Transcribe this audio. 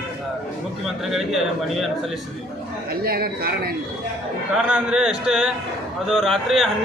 ಮುಖ್ಯಮಂತ್ರಿಗಳಿಗೆ ಮನವಿಯನ್ನು ಸಲ್ಲಿಸಿದ್ವಿ. ಹಲ್ಲೆ ಆಗಕ್ಕೆ ಕಾರಣ ಏನು? ಕಾರಣ ಅಂದರೆ ಎಷ್ಟೇ, ಅದು ರಾತ್ರಿ.